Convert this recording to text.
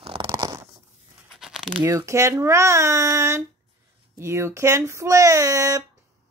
You can run. You can flip.